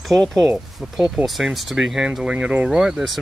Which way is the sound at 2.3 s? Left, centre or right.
Right.